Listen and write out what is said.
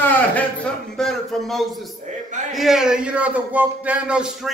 God had something better for Moses. Amen. He had to walk down those streets.